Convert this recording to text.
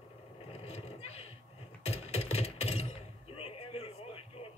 Drop their spike.